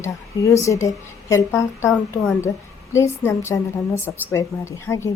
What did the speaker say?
Use ಇದೆ, help ಆಗ್ತಾ ಉಂಟು ಅಂದರೆ ಪ್ಲೀಸ್ ನಮ್ಮ ಚಾನಲನ್ನು ಸಬ್ಸ್ಕ್ರೈಬ್ ಮಾಡಿ. ಹಾಗೆ.